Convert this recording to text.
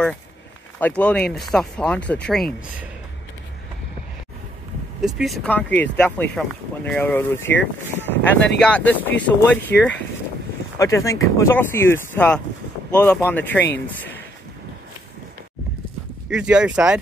Like loading the stuff onto the trains. This piece of concrete is definitely from when the railroad was here. And then you got this piece of wood here, which I think was also used to load up on the trains. Here's the other side.